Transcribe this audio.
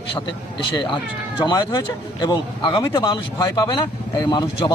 সাথে এসে আজ জমায়েত হয়েছে এবং আগামীতে মানুষ ভয় পাবে না, মানুষ জবাব।